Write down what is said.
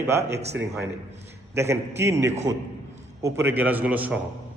বা এক্সিরিং হয়নি। দেখেন কি নিখুঁত, উপরে গ্লাসগুলো সহ।